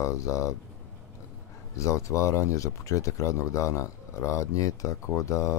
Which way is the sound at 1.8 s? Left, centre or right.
Left.